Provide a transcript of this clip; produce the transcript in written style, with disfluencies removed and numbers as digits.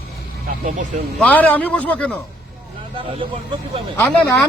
আরে আমি বসবো কেন? না না।